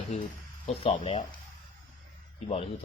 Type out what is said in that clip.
คือทดสอบแล้ว ที่บอกนี่คือ